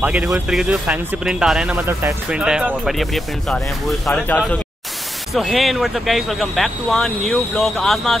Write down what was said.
बाकी देखो इस तरीके से जो फैंसी प्रिंट आ रहे हैं ना, मतलब टैक्स प्रिंट है और बढ़िया बढ़िया प्रिंट्स आ रहे हैं, वो 450। So hey and what's up guys, welcome back to our new blog. आज मैं आ